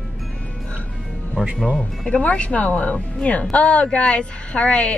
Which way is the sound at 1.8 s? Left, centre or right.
Left.